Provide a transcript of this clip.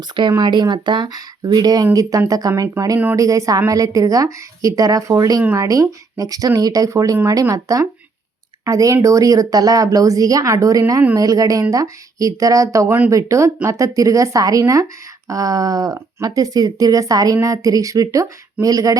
Subscribe ಮಾಡಿ ಮತ್ತು video ಹೆಂಗಿತ್ತಂತ comment ಮಾಡಿ. ನೋಡಿ ಗೈಸ್, ಆಮೇಲೆ ತಿರ್ಗಾ ಈ ಥರ ಫೋಲ್ಡಿಂಗ್ ಮಾಡಿ, ನೆಕ್ಸ್ಟ್ ನೀಟಾಗಿ ಫೋಲ್ಡಿಂಗ್ ಮಾಡಿ, ಮತ್ತು ಅದೇನು ಡೋರಿ ಇರುತ್ತಲ್ಲ ಬ್ಲೌಸಿಗೆ, ಆ ಡೋರಿನ ಮೇಲ್ಗಡೆಯಿಂದ ಈ ಥರ ತೊಗೊಂಡ್ಬಿಟ್ಟು ಮತ್ತು ತಿರ್ಗಾ ಸಾರಿನ ತಿರುಗಿಸ್ಬಿಟ್ಟು ಮೇಲ್ಗಡೆ.